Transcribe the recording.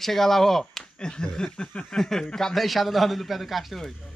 Chega lá, ó. Cabo da enxada do pé do castor.